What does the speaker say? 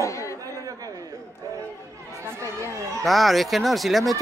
Están peleando. Claro, es que no, si le ha metido.